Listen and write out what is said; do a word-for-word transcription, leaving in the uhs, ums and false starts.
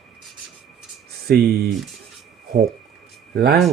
สี่ หก ล่าง